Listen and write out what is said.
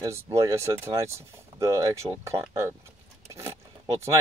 Is like I said, tonight's the actual car. Well, tonight.